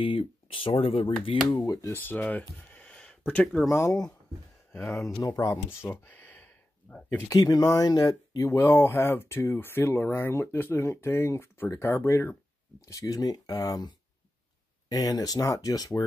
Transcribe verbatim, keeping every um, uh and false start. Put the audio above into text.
Sort of a review with this uh, particular model, um, no problem. So if you keep in mind that you will have to fiddle around with this thing for the carburetor, excuse me, um, and it's not just where